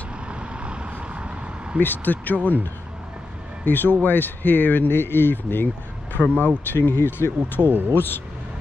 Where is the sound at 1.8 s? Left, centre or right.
Left.